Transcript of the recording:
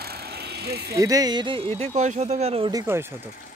এটা এটা এটা কয় শতক আর ওটি কয় শতক?